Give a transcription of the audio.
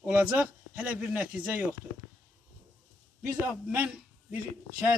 Olacaq, hələ bir nəticə yoxdur. Mən bir şəhid.